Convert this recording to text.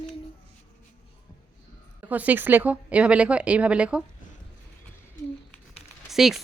লেখো 6 লেখো, এইভাবে লেখো, এইভাবে লেখো 6।